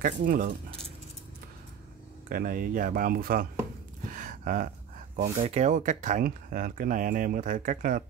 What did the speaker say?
Cắt uốn lượn, cái này dài 30 phân. Còn cây kéo cắt thẳng, cái này anh em có thể cắt.